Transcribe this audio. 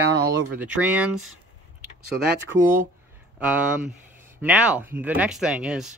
Down all over the trans, so that's cool. Now, the next thing is,